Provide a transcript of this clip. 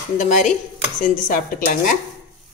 இந்த மாதிரி செஞ்சு சாப்பிட்டுக்கலாங்க.